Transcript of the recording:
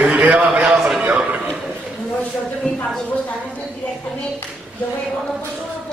Dir que ja va per mi, ja va per mi. No, això també hi parlo bastant directament. Jo veig una persona.